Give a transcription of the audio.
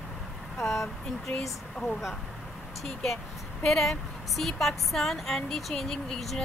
Increase होगा, ठीक है। फिर है, see Pakistan and the changing regional।